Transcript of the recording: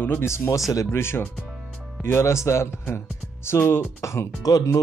No be small celebration. You understand? So God know.